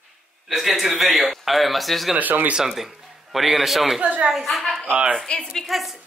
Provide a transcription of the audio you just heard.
Let's get to the video. All right, my sister's gonna show me something. What are you gonna show me? Close your eyes. All right. It's because